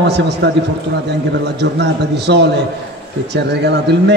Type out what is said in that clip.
Siamo stati fortunati anche per la giornata di sole che ci ha regalato il